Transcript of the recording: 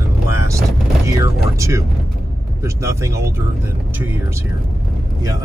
In the last year or two. There's nothing older than 2 years here. Yeah.